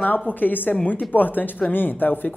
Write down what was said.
Porque isso é muito importante para mim, tá? Eu fico